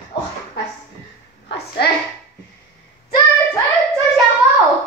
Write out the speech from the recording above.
哦，吓死！这小猴。